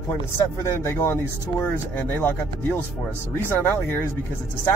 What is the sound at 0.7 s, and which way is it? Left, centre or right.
Speech, left.